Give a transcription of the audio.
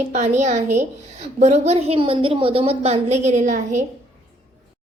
पाणी आहे. बरोबर हे मंदिर मधोमध बांधले गेलेलं आहे.